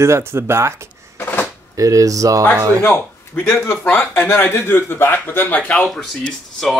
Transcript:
Did that to the back. It is, Actually, no. We did it to the front, and then I did do it to the back, but then my caliper seized, so